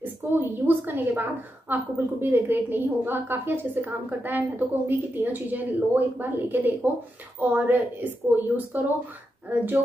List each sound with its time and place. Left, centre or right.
0.0 s a woman's voice: right